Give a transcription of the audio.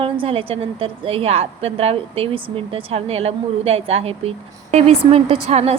मळून झाल्याच्या नंतर ह्या 15 ते 20 मिनटं छान याला मुरू द्यायचं आहे पीठ. ते 20 मिनटं छान.